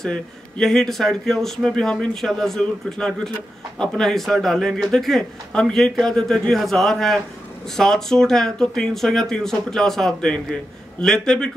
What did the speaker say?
से यही डिसाइड किया, उसमें भी हम इंशाल्लाह ज़रूर कुछ ना कुछ अपना हिस्सा डालेंगे। देखिए, हम ये कह देते हैं जी 1000 है, 7 सूट हैं तो 300 या 350 आप देंगे, लेते भी।